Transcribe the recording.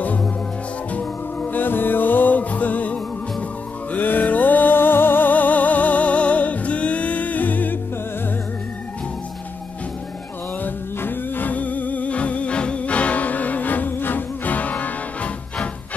Any old thing, it all depends on you.